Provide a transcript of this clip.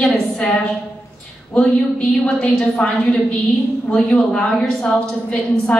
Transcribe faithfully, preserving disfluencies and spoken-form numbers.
Quieres ser? Will you be what they defined you to be? Will you allow yourself to fit inside?